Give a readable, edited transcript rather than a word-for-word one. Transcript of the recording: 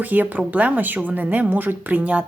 Є проблема, що вони не можуть прийняти.